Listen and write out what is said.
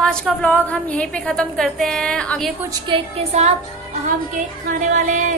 आज का व्लॉग हम यहीं पे ख़त्म करते हैं। ये कुछ केक के साथ हम केक खाने वाले हैं।